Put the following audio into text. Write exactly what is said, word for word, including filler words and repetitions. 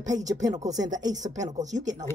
Page of Pentacles and the Ace of Pentacles. You getting a